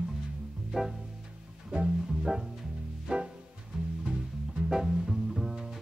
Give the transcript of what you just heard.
(no speech)